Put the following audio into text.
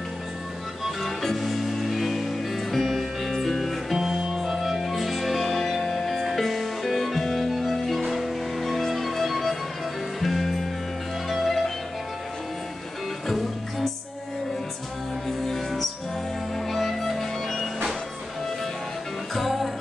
Who can say what time is right? Cut.